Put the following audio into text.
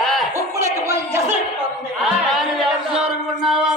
ఉప్పుడెక్కిపోయి ఎసరెక్కిపోతుంది. అనుకున్నావా?